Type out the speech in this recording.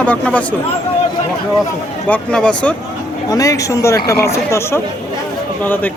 বকনা বাছুর? বকনা বাছুর, অনেক সুন্দর একটা বাছুর দর্শক আপনারা।